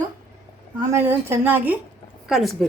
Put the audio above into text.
ಆಮೇಲೆ ಅದನ್ನು ಚೆನ್ನಾಗಿ ಕಲಿಸ್ಬೇಕು.